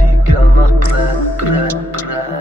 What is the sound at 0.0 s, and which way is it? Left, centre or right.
Music, right.